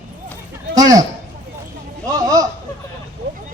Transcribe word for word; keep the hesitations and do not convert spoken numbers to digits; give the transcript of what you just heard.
तळ्यात. हो हो.